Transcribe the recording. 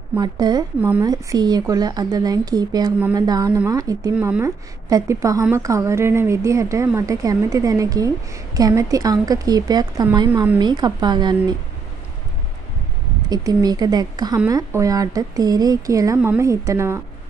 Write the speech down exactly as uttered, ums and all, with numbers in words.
මට මම සීය කොළ අද දැන් කීපයක් මම දානවා. ඉතින් මම පැති පහම කවර් වෙන විදිහට මට කැමති තැනකින් කැමති අංක කීපයක් තමයි මම මේ කපාගන්නේ. ඉතින් මේක දැක්කහම ඔයාට තේරෙයි කියලා මම හිතනවා.